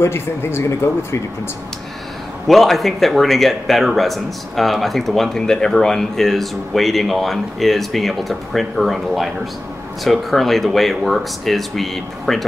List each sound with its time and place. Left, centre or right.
0.0 s speech: left
2.4 s speech: centre